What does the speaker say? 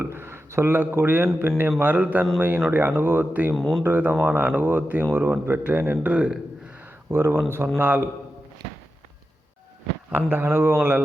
சொல்லக்கூடியவன் பின்னே மருள் தன்மையினுடைய அனுபவத்தையும் மூன்று விதமான அனுபவத்தையும் ஒருவன் பெற்றேன் என்று ஒருவன் சொன்னால் அந்த அனுபவங்கள்.